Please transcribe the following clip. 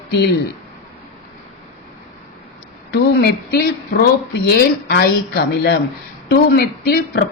2 methyl Prof ஏன் ஆயிக் அமிலம், 2 methyl.